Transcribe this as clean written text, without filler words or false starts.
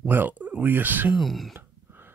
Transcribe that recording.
Well, we assumed.